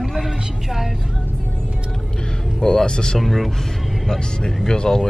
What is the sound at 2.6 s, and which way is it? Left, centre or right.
Speech, left.